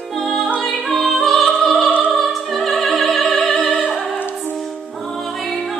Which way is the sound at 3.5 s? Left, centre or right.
Left.